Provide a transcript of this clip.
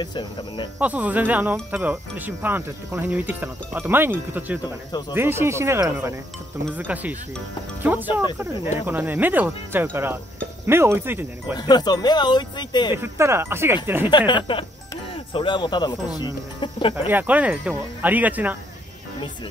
てたよね、多分ね。あ、そうそう、全然例えばレシーブパーンってやってこの辺に浮いてきたのとか、あと前に行く途中とかね、前進しながらのがね、ちょっと難しいし、気持ちはわかるんだよね。このね、目で追っちゃうから、目が追いついてんだよね、こうやって。そう、目は追いついて、で、振ったら足がいってないみたいな。それはもうただの年。そうなんだよ。いや、これね、でもありがちなミス。